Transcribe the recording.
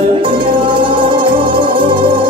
Nhau.